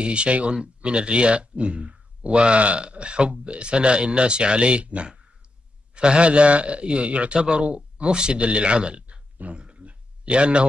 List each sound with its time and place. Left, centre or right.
0.0 s speech: right
7.3 s speech: right
7.6 s speech: right